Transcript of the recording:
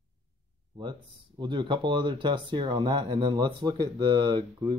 We'll do a couple other tests here on that, and then let's look at the